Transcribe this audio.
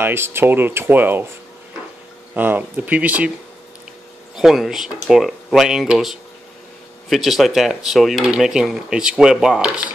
Total 12. The PVC corners or right angles fit just like that, so you will be making a square box.